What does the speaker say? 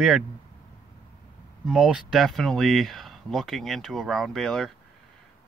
We are most definitely looking into a round baler.